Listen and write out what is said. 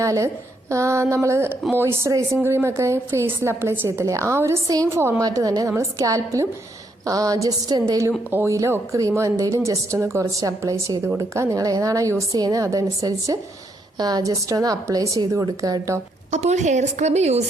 നമ്മൾ മോയ്സ്ചറൈസിങ് ക്രീമൊക്കെ ഫേസിൽ അപ്ലൈ ചെയ്യത്തില്ലേ, ആ ഒരു സെയിം ഫോർമാറ്റ് തന്നെ നമ്മൾ സ്കാൽപ്പിലും ജസ്റ്റ് എന്തെങ്കിലും ഓയിലോ ക്രീമോ എന്തെങ്കിലും ജസ്റ്റ് ഒന്ന് കുറച്ച് അപ്ലൈ ചെയ്ത് കൊടുക്കുക. നിങ്ങൾ ഏതാണോ യൂസ് ചെയ്യുന്നത് അതനുസരിച്ച് ജസ്റ്റ് ഒന്ന് അപ്ലൈ ചെയ്ത് കൊടുക്കുക കേട്ടോ. അപ്പോൾ hair scrub use